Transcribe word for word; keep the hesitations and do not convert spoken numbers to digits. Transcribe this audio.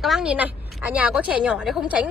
Các bác nhìn này, à, nhà có trẻ nhỏ thì không tránh.